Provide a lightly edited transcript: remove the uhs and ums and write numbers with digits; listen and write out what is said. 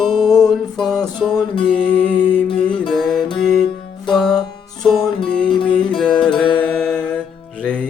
Sol, fa, sol, mi, mi, re, mi, fa, sol, mi, mi, re, re, re.